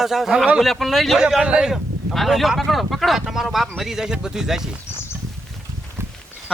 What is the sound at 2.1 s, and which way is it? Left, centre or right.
Speech, centre.